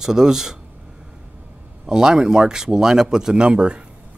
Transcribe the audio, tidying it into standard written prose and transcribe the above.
So those alignment marks will line up with the number.